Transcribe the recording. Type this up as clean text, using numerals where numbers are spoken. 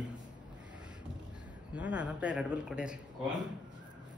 ನೋಡೋಣ, red bull ಕುಡೀರಿ.